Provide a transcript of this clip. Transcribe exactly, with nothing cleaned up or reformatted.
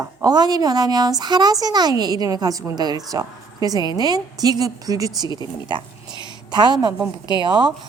어간이 변하면 사라진 아이의 이름을 가지고 온다 그랬죠. 그래서 얘는 디귿 불규칙이 됩니다. 다음 한번 볼게요.